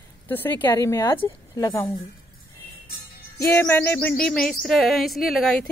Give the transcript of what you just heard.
दूसरी क्यारी में आज लगाऊंगी। ये मैंने भिंडी में इस तरह इसलिए लगाई थी।